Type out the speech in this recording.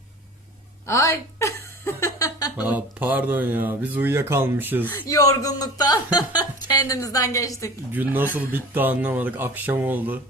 Ay. Aa, pardon ya, biz uyuyakalmışız. Yorgunluktan kendimizden geçtik. Gün nasıl bitti anlamadık. Akşam oldu.